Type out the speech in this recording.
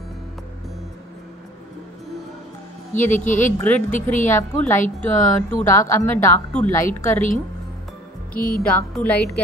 ये देखिए एक ग्रिड दिख रही है आपको, light to dark. अब मैं dark to light कर रही हूँ कि dark to light.